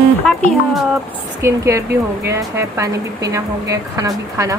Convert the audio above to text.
Happy up. Skin care भी हो गया है, पानी भी पीना हो गया, खाना भी खाना।